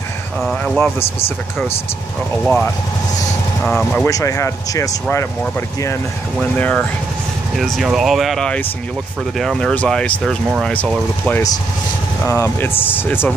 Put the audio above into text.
I love the Pacific Coast a lot. I wish I had a chance to ride it more, but again, when there is, you know, all that ice and you look further down, there's ice, there's more ice all over the place. It's a